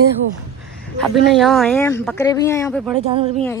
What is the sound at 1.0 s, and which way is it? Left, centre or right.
Speech, centre.